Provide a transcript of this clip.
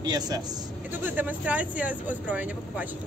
BSS. І тут буде демонстрація з озброєння, ви побачите.